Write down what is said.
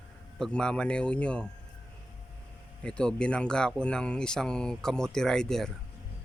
Pagmamaneho nyo. Ito, binangga ako ng isang kamote rider.